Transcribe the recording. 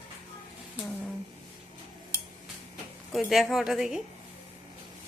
কই দেখা ওটা দেখি।